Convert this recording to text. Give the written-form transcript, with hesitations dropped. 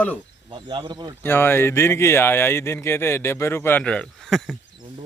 50 రూపాయలు. దీనికి అయితే 70 రూపాయలు అంటాడు.